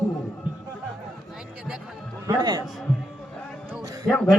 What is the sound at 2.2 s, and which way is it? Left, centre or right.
Speech, right.